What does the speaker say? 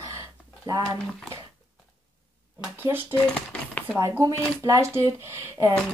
Markierstift, zwei Gummis, Bleistift,